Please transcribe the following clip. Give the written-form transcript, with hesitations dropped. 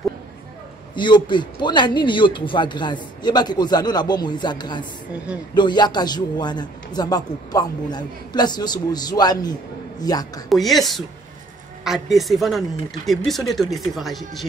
Yo mpe, mpo na nini yo trouva grâce? Yebaki kozala no na bomoi eza grâce. Donc yaka jour wana, Nzambe akopambola yo place nyonso bozwami, yaka. Yesu adécevoir nanu mutu te, biso nde todécevaka.